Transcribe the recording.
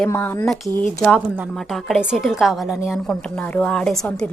మా అన్నకి జాబ్ ఉందన్నమాట, అక్కడే సెటిల్ కావాలని అనుకుంటున్నారు. ఆడే సొంత.